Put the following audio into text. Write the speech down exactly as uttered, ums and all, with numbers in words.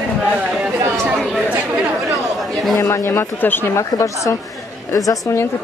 Nie ma, nie ma, tu też nie ma, chyba że są zasłonięte.